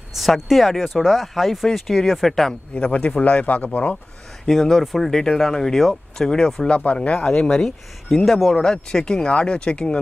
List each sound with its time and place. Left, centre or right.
0.1 s speech: centre
2.7 s a man's voice: left
4.5 s speech: centre
6.7 s a man's voice: left
7.3 s speech: centre